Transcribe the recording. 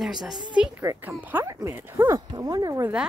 There's a secret compartment. Huh, I wonder where that